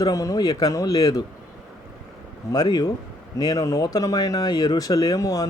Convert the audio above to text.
సముద్రమును ఇకను లేదు. మరియు నేను నూతనమైన యెరూషలేము.